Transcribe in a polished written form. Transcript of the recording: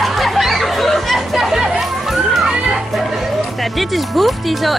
Nou, dit is Boef, die is al